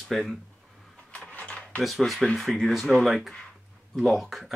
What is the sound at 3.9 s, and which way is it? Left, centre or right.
Speech, centre.